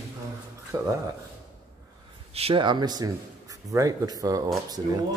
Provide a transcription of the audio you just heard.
Look at that. Shit, I'm missing right good photo ops in here.